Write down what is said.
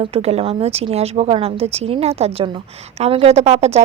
একটু গেলাম, আমিও চিনে আসবো, কারণ আমি তো চিনি না, তার জন্য। আমি গেলে তো পাপা যাবে।